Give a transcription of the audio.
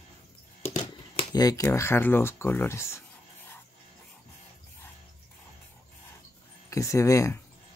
Y hay que bajar los colores. Que se vean.